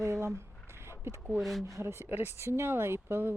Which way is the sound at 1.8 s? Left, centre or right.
Right.